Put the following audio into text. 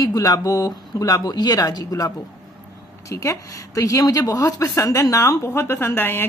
गुलाबो, गुलाबो, ये राजी गुलाबो, ठीक है। तो ये मुझे बहुत पसंद है, नाम बहुत पसंद आए हैं।